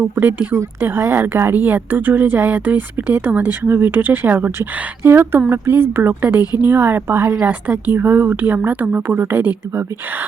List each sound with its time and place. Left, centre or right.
0.0 s a woman's voice: right